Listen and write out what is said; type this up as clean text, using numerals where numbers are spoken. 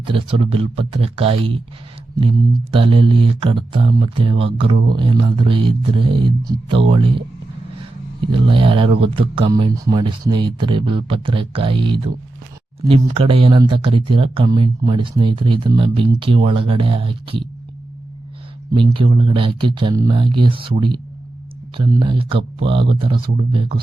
ಇದ್ರ ಹೆಸರು ಬಿಲ್ಪತ್ರೆ ಕಾಯಿ. ನಿಮ್ಮ ತಲೆಯಲ್ಲಿ ಕಡ್ತ ಮತ್ತು ಒಗ್ಗರು ಏನಾದರೂ ಇದ್ದರೆ ಇದು ತಗೊಳ್ಳಿ. ಇದೆಲ್ಲ ಯಾರ್ಯಾರು ಗೊತ್ತು ಕಮೆಂಟ್ ಮಾಡಿ ಸ್ನೇಹಿತರೆ. ಬಿಲ್ಪತ್ರೆ ಕಾಯಿ ಇದು ನಿಮ್ಮ ಕಡೆ ಏನಂತ ಕರಿತೀರಾ ಕಮೆಂಟ್ ಮಾಡಿ ಸ್ನೇಹಿತರೆ. ಇದನ್ನು ಬೆಂಕಿ ಒಳಗಡೆ ಹಾಕಿ ಚೆನ್ನಾಗಿ ಸುಡಿ, ಚೆನ್ನಾಗಿ ಕಪ್ಪು ಆಗೋ ಥರ ಸುಡಬೇಕು.